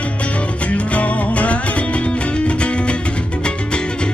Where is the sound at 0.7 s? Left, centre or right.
Left.